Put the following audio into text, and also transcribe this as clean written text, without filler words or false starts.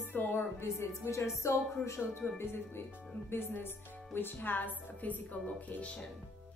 Store visits, which are so crucial to a business which has a physical location.